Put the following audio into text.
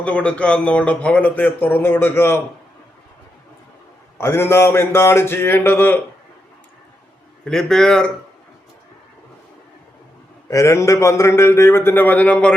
കൊടുക്കാം, നമ്മളുടെ ഭവനത്തെ തുറന്നു കൊടുക്കാം. അതിന് നാം എന്താണ് ചെയ്യേണ്ടത്? ഫിലിപ്പിയർ 2:12 ദൈവത്തിന്റെ വചനം.